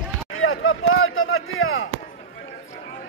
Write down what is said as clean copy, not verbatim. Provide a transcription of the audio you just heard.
Mattia, troppo alto Mattia!